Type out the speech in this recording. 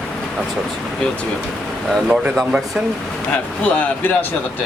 আচ্ছা আচ্ছা। এই হচ্ছে ব্যাপার। লটে দাম রাখছেন? হ্যাঁ, 82,000 টাকা।